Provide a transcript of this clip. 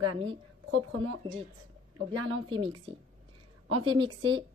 Proprement dite, ou bien l'amphimixie. Amphimixie.